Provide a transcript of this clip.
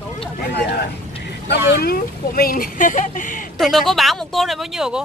Tô bún của mình. Thường thường cô bán một tô này bao nhiêu hả cô?